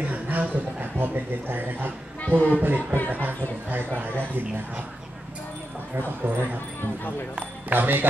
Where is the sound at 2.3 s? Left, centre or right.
Right.